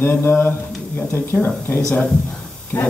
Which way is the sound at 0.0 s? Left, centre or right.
Left.